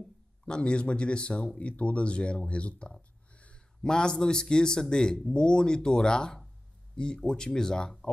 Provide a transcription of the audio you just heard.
na mesma direção e todas geram resultado. Mas não esqueça de monitorar e otimizar.